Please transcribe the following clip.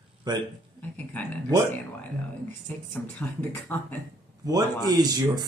But I can kind of understand why, though. It takes some time to comment. What is your